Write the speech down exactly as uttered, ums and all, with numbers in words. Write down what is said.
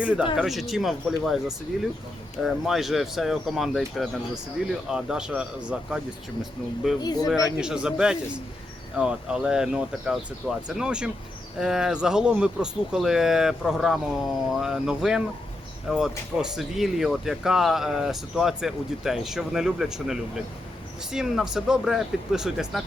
Да. Коротше, Тіма вболіває за Севілью. Е, Майже вся його команда і тренер за Севілью, а Даша за Кадіс чомусь. Ну, би- були раніше за Бетіс. От, але ну така от ситуація. Ну, в общем, е, загалом ви прослухали програму е, новин от, по Севільї, от яка е, ситуація у дітей, що вони люблять, що не люблять. Всім на все добре, підписуйтесь на